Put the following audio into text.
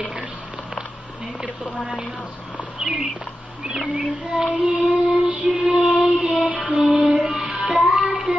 Maybe you could put one on your nose. Through the years you made it clear that.